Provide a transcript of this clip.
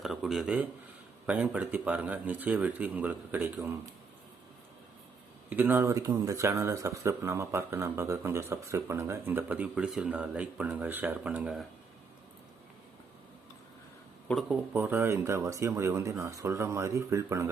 தரக்கூடியது. பயன்படுத்தி பாருங்கள், நிச்சய வெற்றி உங்களுக்கு கிடைக்கும். இது நாள் வரைக்கும் இந்த சேனலை சப்ஸ்கிரைப் பண்ணாமல் பார்க்க நண்பர்கள் கொஞ்சம் சப்ஸ்கிரைப் பண்ணுங்கள். இந்த பதிவு பிடிச்சிருந்தால் லைக் பண்ணுங்கள், ஷேர் பண்ணுங்கள். கொடுக்க போகிற இந்த வசிய முறையை வந்து நான் சொல்கிற மாதிரி ஃபில் பண்ணுங்கள்.